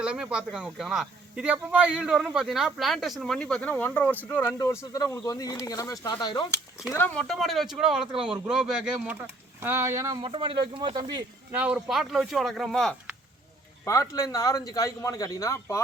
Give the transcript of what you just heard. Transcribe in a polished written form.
எல்லாமே பார்த்துக்காங்க, ஓகேங்களா? இது எப்பப்பா ஈல்டு வரும்னு பார்த்தீங்கன்னா, பிளான்டேஷன் பண்ணி பார்த்தீங்கன்னா 1.5 வருஷம் டு 2 வருஷத்துல உங்களுக்கு வந்து ஈல்டிங் எல்லாமே ஸ்டார்ட் ஆயிரும். இதெல்லாம் மொட்டை மாடியில் வச்சு கூட வளர்த்துக்கலாம். ஒரு க்ரோ பேக்கு மொட்டை, ஏன்னா மொட்டை மாடியில் வைக்கும்போது தம்பி நான் ஒரு பாட்டில் வச்சு வளர்க்குறேன்பா, பாட்டில் இந்த ஆரஞ்சு காய்க்குமான்னு கேட்டிங்கன்னா.